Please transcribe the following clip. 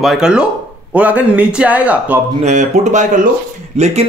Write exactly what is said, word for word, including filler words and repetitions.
Bye कर लो, और अगर नीचे आएगा तो आप पुट बाय कर लो। लेकिन।